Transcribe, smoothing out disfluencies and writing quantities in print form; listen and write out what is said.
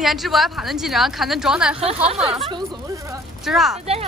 天直播还怕恁紧张，看恁状态很好嘛。轻松是吧？这啥？